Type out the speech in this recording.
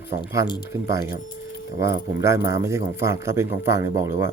2,000 ขึ้นไปครับ แต่ว่าผมได้มาไม่ใช่ของฝาก ถ้าเป็นของฝากเนี่ยบอกเลยว่า